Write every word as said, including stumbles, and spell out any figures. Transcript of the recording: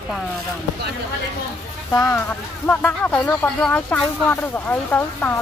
ចាចាចាអត់មកដាក់មកគេលោកគាត់យកឲ្យចៅគាត់ឬក៏អីទៅសល់។